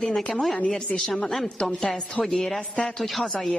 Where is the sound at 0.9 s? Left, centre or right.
Left.